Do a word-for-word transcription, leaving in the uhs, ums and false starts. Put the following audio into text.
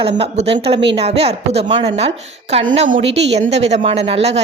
கிழமை புதன்கிழமைனாவே அற்புதமான நாள். கண்ணை மூடிட்டு எந்த விதமான நல்ல.